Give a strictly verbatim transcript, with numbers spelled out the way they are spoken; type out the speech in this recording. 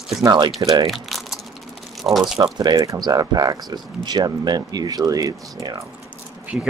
It's not like today. All the stuff today that comes out of packs is gem mint usually. It's, you know, if you